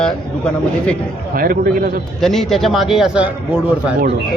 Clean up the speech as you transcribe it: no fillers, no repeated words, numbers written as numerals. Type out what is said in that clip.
दुकानामध्ये फेकले. फायर कुठे गेला सर? त्यांनी त्याच्या मागे असा बोर्डवर फायर. बोर्डवर.